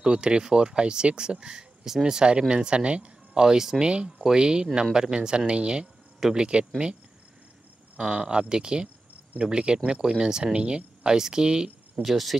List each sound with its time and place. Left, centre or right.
0.0 s speech: centre
3.8 s speech: centre
5.5 s insect: centre
6.3 s speech: centre
8.0 s speech: centre
12.0 s speech: centre